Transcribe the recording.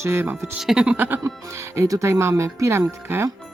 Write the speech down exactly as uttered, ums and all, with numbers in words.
Wytrzymam, wytrzymam. Y, Tutaj mamy piramidkę.